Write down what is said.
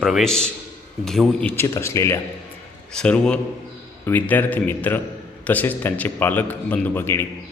प्रवेश घेऊ इच्छित असलेल्या सर्व विद्यार्थी मित्र तसेच त्यांचे पालक, बंधू भगिनी.